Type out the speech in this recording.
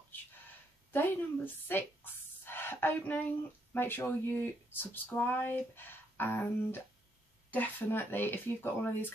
Day number 6 opening. Make sure you subscribe, and definitely if you've got one of these